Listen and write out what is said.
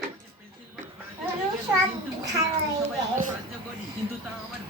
আমি সব খাওয়া হয়ে যায়। কিন্তু তাও আমার।